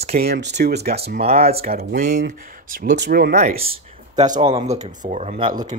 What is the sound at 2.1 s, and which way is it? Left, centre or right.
Speech, right.